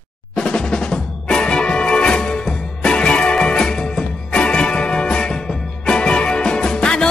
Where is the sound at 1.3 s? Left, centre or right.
Left.